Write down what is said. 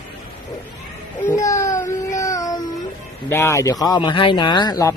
นมนม ได้ เดี๋ยวเขาเอามาให้นะ รอ